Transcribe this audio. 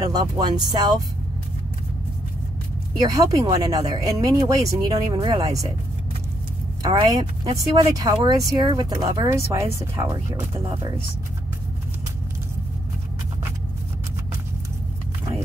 To love oneself. You're helping one another in many ways and you don't even realize it. All right, let's see why the Tower is here with the Lovers. Why is the Tower here with the Lovers? Why